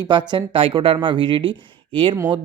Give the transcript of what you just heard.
পাচ্ছেন trichoderma viride. এর মধ্যে।